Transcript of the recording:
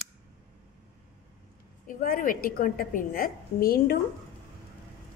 இவ்வாறு வெட்டி கொண்ட பின்னர் மீண்டும்.